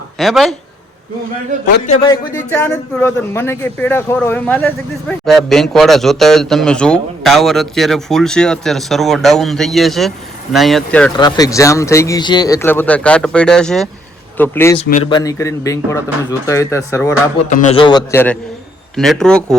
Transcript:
હે ભાઈ, પોતે ભાઈ કોઈ દી ચા નથી પીવડાવતો ને મને કે પેડા ખવડાવો એમ હાલે જગદીશભાઈ? આ બેંક વાળા જોતા હોય તો તમે જોવો, ટાવર અત્યારે ફૂલ છે, અત્યારે સર્વર ડાઉન થઈ ગયા છે ને અહીં અત્યારે ટ્રાફિક જામ થઈ ગઈ છે, એટલા બધા કાટ પડ્યા છે. તો પ્લીઝ મહેરબાની કરીને બેંક વાળા તમે જોતા હોય તો સર્વર આપો. તમે જોવો અત્યારે નેટવર્ક.